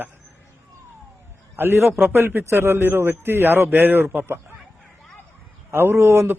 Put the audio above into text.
ಅಲ್ಲಿರೋ profile picture ಅಲ್ಲಿರೋ ವ್ಯಕ್ತಿ ಯಾರೋ ಬೇರೆಯವರು ಪಾಪ. ಅವರು ಒಂದು.